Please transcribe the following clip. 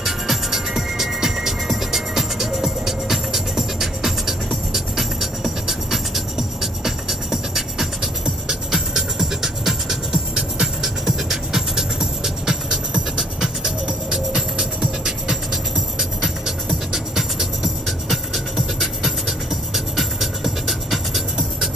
(no speech)